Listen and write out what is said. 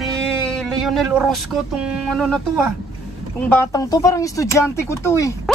Si Leonel Orozco tong ano na to ah. Tong batang to parang estudyante ko to eh.